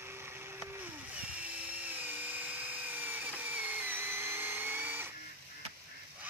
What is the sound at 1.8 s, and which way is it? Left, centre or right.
Drill, right.